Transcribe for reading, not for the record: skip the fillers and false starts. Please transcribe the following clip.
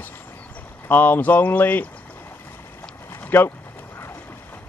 Arms only. Go.